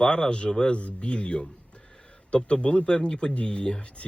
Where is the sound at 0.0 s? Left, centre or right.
Left.